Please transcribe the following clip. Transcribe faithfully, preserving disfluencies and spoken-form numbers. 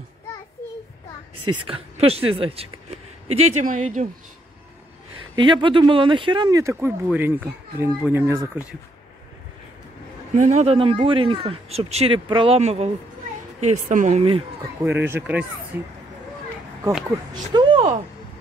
Да, сиська. Сиська. Пошли, зайчик. И дети мои, идем. И я подумала, нахера мне такой Боренька? Блин, Боня меня закрутил. Не надо нам Боренька, чтоб череп проламывал. Я и сама умею. Какой рыжий красивый. Какой? Что?